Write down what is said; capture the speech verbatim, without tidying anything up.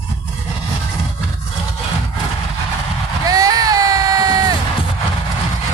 Yeah!